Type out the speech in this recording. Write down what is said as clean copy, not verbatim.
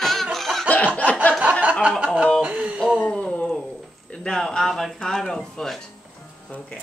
Uh-oh. Oh, now avocado foot. Okay.